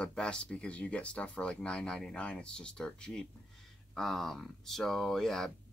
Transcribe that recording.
The best because you get stuff for like $9.99. It's just dirt cheap. So yeah.